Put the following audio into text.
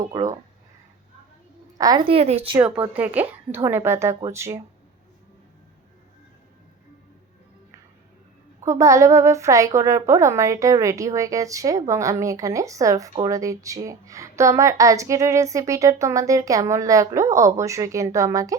টুকরো। আর দিয়ে দিচ্ছি ওপর থেকে ধনেপাতা কুচি। খুব ভালোভাবে ফ্রাই করার পর আমার এটা রেডি হয়ে গেছে এবং আমি এখানে সার্ভ করে দিচ্ছি। তো আমার আজকের ওই রেসিপিটা তোমাদের কেমন লাগলো অবশ্যই কিন্তু আমাকে।